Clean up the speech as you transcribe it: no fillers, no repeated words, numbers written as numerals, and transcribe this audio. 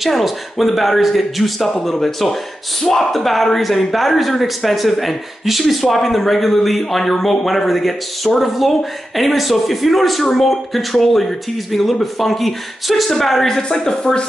channels when the batteries get juiced up a little bit. So swap the batteries. I mean, batteries are inexpensive and you should be swapping them regularly on your remote whenever they get sort of low. Anyway, so if you notice your remote control or your TV's being a little bit funky, switch the batteries. It's like the first